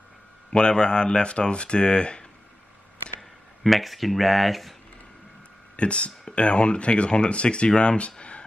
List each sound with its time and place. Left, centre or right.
0.5 s speech: left
3.2 s speech: centre
5.8 s speech: left